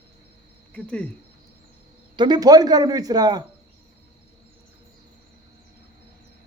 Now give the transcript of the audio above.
किती? तुम्ही फोन करून विचारा.